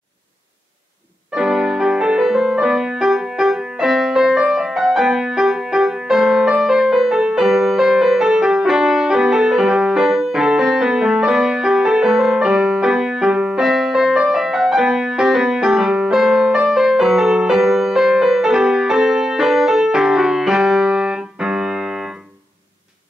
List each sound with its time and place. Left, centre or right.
1.3 s music: centre